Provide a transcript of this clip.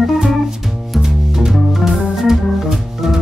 (no speech)